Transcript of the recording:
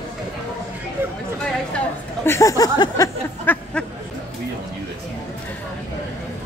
We on you.